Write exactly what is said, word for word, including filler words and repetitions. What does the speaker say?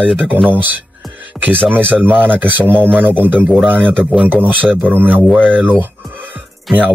Nadie te conoce. Quizás mis hermanas, que son más o menos contemporáneas, te pueden conocer, pero mi abuelo, mi